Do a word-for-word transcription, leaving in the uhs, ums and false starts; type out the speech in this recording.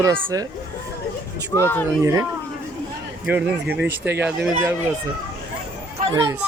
Burası çikolatanın yeri. Gördüğünüz gibi işte geldiğimiz yer burası. Evet.